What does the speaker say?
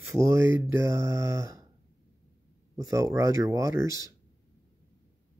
Floyd without Roger Waters.